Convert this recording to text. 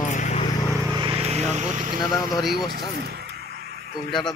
ଦିଅନ୍ତୁ ଟିକିନା ତାଙ୍କୁ ଧରିକି ବସିଛନ୍ତି। ତୁହିଡ଼ାଟା।